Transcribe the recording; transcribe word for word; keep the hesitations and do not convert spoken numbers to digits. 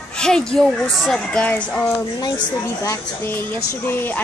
Hey yo, what's up guys? Um, nice to be back today. Yesterday I